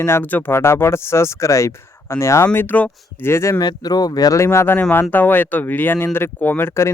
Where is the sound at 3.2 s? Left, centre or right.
Left.